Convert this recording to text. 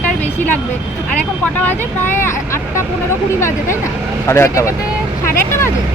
বেশি লাগবে। আর এখন কটা বাজে? প্রায় 8টা 15-20 বাজে, তাই না? 8:30 বাজে। 8:30 বাজে।